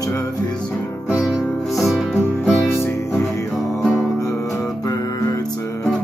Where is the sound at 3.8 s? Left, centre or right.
Centre.